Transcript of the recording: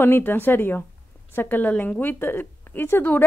Bonita, en serio. Saca la lengüita y se dura.